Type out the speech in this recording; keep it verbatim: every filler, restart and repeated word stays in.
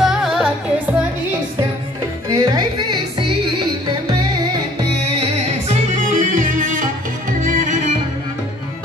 Και στα νησιά νεράιδες ζηλεμένες.